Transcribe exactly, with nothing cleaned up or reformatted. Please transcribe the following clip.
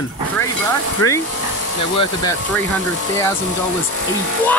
Three, bro. Three? They're worth about three hundred thousand dollars each.